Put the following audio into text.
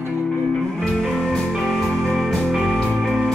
(no speech)